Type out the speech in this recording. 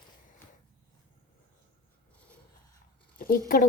ఇక్కడ.